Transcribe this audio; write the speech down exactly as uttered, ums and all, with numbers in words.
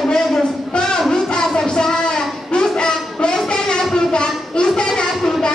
Regions, four of which are sub-Sahara. These are Western Africa, Eastern Africa,